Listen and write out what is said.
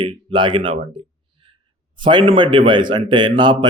Login అవ్వండి. Find my device అంటే నా